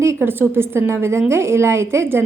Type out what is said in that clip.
ఇక్కడ చూపిస్తున్న విధంగా ఇలా అయితే.